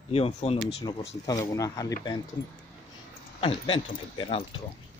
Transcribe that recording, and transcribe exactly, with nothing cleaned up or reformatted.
Io in fondo mi sono presentato con una Harley Benton, Harley Benton che peraltro.